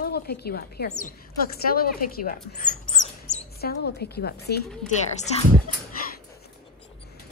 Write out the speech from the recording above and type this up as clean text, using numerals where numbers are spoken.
Will pick you up. Here, look, Stella will pick you up. Stella will pick you up. See? Dare, Stella.